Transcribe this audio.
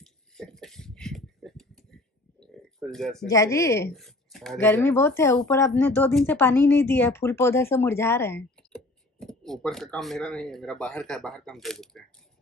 जाजी गर्मी बहुत है, ऊपर आपने 2 दिन से पानी नहीं दिया, फूल पौधा सब मुरझा रहे हैं। ऊपर का काम मेरा नहीं है, मेरा बाहर का है, बाहर काम दे देते हैं।